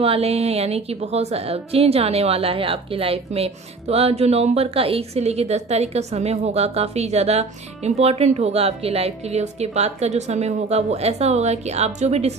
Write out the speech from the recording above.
वाले हैं, यानी कि बहुत चेंज आने वाला है आपकी लाइफ में। तो जो नवंबर का 1 से लेकर 10 तारीख का समय होगा काफ़ी ज़्यादा इम्पोर्टेंट होगा आपकी लाइफ के लिए। उसके बाद का जो समय होगा वो ऐसा होगा कि आप जो भी डिसीजन